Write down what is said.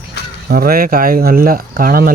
നിറയെ കായ, നല്ല കാണാൻ.